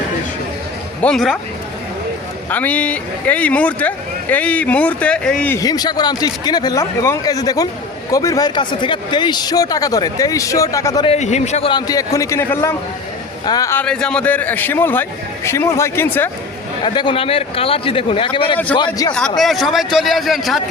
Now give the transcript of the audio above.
বন্ধুরা, আমি এই মুহূর্তে এই হিমসাগর আমটি কিনে ফেললাম এবং এই যে দেখুন, কবির ভাইয়ের কাছে থেকে 2300 টাকা দরে, 2300 টাকা দরে এই হিমসাগর আমটি এক্ষুনি কিনে ফেললাম। আর এই যে আমাদের শিমুল ভাই কিনছে। দেখুন আমের কালারটি দেখুন, একেবারে গর্জিয়াস। আপনারা সবাই চলে আসেন।